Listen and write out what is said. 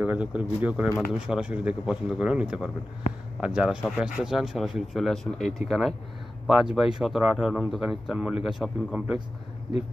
যোগাযোগ করে ভিডিও কলের মাধ্যমে সরাসরি দেখে পছন্দ করেও নিতে পারবেন। আর যারা শপে আসতে চান সরাসরি চলে আসুন এই ঠিকানায়, 5/17 18 নং দোকান, eastern Mallika shopping complex, lift.